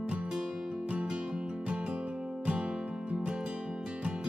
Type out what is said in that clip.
(no speech)